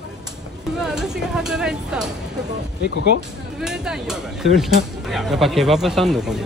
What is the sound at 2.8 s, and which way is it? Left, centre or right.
Speech, left.